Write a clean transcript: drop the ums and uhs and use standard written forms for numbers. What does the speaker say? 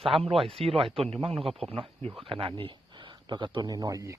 300 400 ต้นอยู่มั้งเนาะครับผมเนาะอยู่ขนาดนี้ แล้วก็ต้นน้อยๆอีก